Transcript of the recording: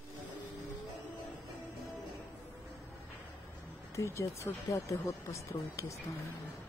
1905 год постройки здания.